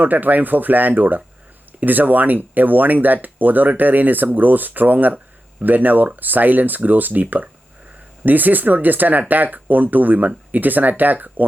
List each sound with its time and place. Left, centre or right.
0.0 s speech: right